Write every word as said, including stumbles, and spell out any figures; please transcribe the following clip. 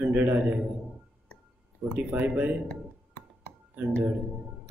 Hundred आ जाएगा, forty five by hundred.